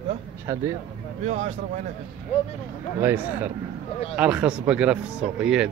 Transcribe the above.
شحال داير؟ 110 بغينا فيه. الله يسخر. ارخص بقرة في السوق هي.